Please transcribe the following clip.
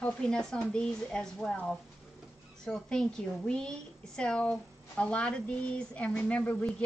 Helping us on these as well. So thank you. We sell a lot of these, and remember we get